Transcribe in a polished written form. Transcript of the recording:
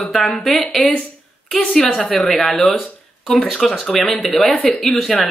Importante es que si vas a hacer regalos, compres cosas que obviamente le vaya a hacer ilusión a